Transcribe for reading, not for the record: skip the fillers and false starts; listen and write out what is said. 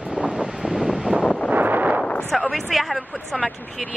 So obviously I haven't put this on my computer